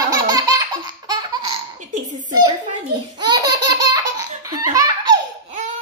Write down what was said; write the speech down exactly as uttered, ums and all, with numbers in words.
Oh. He thinks it's super funny.